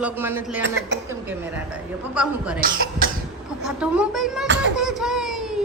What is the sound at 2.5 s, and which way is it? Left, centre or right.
Speech, right.